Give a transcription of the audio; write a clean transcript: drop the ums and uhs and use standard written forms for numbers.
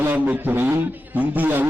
வேளாண்மை துறையில் இந்தியாவில்.